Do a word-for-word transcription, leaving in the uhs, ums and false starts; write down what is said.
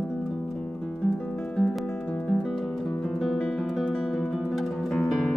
(no speech)